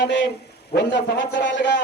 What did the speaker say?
100 సంవత్సరాలుగా.